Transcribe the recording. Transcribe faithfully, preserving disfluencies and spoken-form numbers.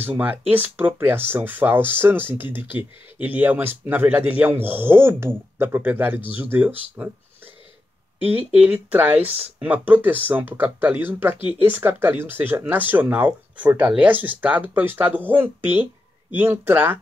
Uma expropriação falsa, no sentido de que ele é uma, na verdade, ele é um roubo da propriedade dos judeus, né? E ele traz uma proteção para o capitalismo, para que esse capitalismo seja nacional, fortalece o Estado, para o Estado romper e entrar.